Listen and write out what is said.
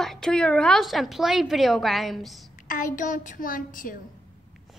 to your house and play video games. I don't want to.